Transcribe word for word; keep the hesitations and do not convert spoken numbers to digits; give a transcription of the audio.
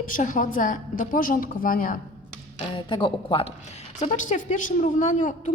Przechodzę do porządkowania tego układu. Zobaczcie, w pierwszym równaniu tu